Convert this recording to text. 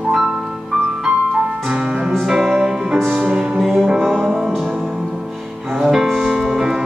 Times like this make me wonder how.